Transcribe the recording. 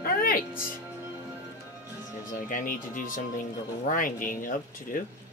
Alright. Seems like I need to do something grinding up to do.